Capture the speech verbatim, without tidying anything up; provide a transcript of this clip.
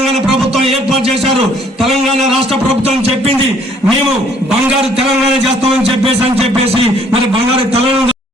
ప్రభుత్వం ఏర్పాటు చేశారు. తెలంగాణ రాష్ట్ర ప్రభుత్వం చెప్పింది, మేము బంగారు తెలంగాణ చేస్తామని చెప్పేసి అని చెప్పేసి మరి బంగారు తెలంగాణ.